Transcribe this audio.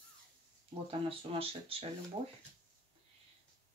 Вот она, сумасшедшая любовь.